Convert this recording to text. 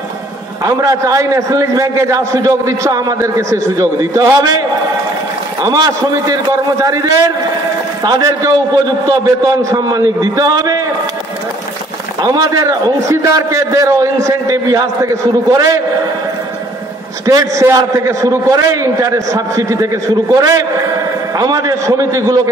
আমরা চাই ন্যাশনালিস্ট ব্যাংকে যা সুযোগ দিচ্ছ আমাদেরকে সে সুযোগ দিতে হবে। আমার সমিতির কর্মচারীদের তাদেরকেও উপযুক্ত বেতন সাম্মানিক দিতে হবে। আমাদের অংশীদারকে ইনসেন্টিভ বিহাস থেকে শুরু করে স্টেট শেয়ার থেকে শুরু করে ইন্টারেস্ট সাবসিডি থেকে শুরু করে আমাদের সমিতিগুলোকে।